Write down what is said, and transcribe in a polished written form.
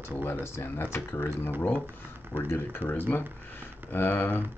to let us in. That's a charisma roll. We're good at charisma.